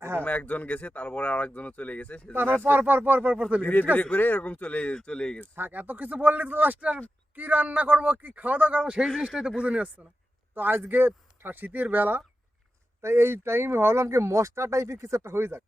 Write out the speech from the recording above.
প্রথমে একজন গেছে, তারপরে আরেকজন চলে গেছে, তারপর পর পর পর পর পর চলে গেছে, ধীরে ধীরে করে এরকম চলে চলে গেছে। থাক, এত কিছু বললে তো লাস্টে আর কি রান্না করবো কি খাওয়া দাওয়া করবো সেই জিনিসটাই তো বুঝে নিয়ে আসছে না। তো আজকে শীতের বেলা, তাই এই টাইমে ভাবলাম কি মশলা টাইপের কিছু একটা হয়ে যাক।